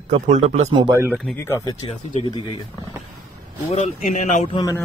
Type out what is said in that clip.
Cup holder plus mobile रखने की काफी अच्छी खासी जगह दी गई है। Overall in and out में मैंने।